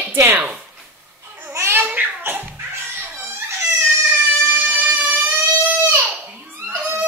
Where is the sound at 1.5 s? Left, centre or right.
Right.